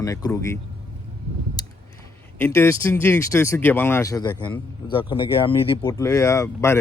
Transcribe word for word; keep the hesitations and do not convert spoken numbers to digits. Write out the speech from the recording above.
অনেক রুগী। ইন্টারেস্টিং জিনিসটা হচ্ছে গিয়ে বাংলাদেশে দেখেন, যখন নাকি আমি রিপোর্ট লইয়া বাইরে।